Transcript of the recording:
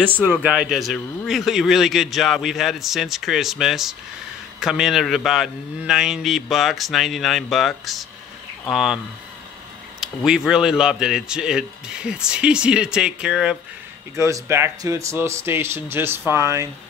This little guy does a really, really good job. We've had it since Christmas. Come in at about 90 bucks, 99 bucks. We've really loved it. It's easy to take care of. It goes back to its little station just fine.